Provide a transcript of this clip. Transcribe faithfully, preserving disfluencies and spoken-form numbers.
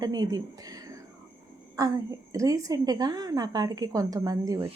నీది. రీసెంట్గా నా కాడికి కొంతమంది.